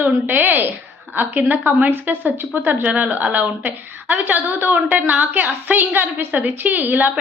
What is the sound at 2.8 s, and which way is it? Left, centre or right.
A woman's voice, right.